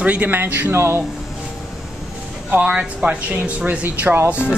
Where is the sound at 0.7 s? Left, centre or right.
Right.